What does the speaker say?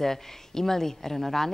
Imali ranorane.